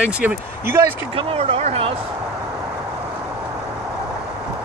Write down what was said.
Thanksgiving. You guys can come over to our house.